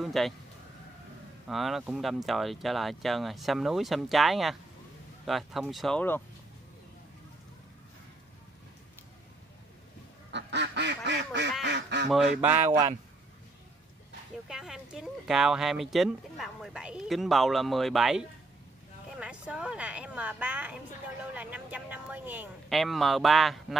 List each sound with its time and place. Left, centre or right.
0.0 s speech: centre
1.5 s speech: centre
10.3 s duck: right
12.6 s a man's voice: centre
14.5 s a woman's voice: centre